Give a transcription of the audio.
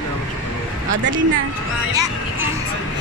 O, dali na.